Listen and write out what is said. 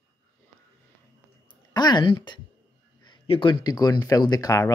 And you're going to go and fill the car